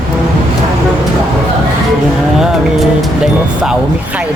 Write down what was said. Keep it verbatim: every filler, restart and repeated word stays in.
อ่ามีไดโนเสาร์มีไข่